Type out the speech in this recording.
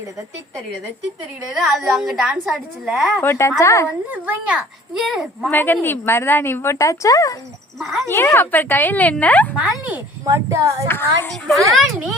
தத்தி தரிட தத்தி தரிட அது அங்க டான்ஸ் ஆடிச்சுல. போட்டாச்சா? அத வந்து இவங்க ஏ. மெகந்தி மருதாணி போட்டாச்சா? ஏன் அப்புறம் கையில என்ன? மாலினி. மாலினி.